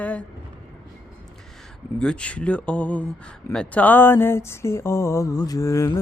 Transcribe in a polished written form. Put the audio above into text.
Güçlü ol, metanetli ol.